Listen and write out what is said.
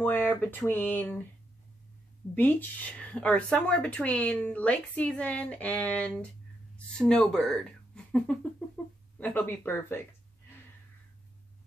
Somewhere between beach or somewhere between lake season and snowbird. That'll be perfect.